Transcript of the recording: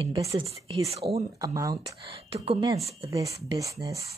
Invested his own amount to commence this business.